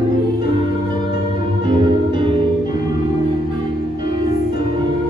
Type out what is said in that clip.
(no speech)